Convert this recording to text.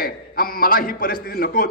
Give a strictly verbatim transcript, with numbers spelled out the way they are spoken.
मला ही परिस्थिती नको.